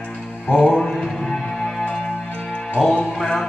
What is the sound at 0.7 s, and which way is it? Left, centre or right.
Music, centre.